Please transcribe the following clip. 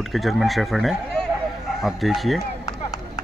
के German shepherd हैं, आप देखिए।